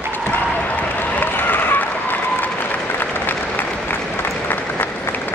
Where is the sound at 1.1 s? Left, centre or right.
Left.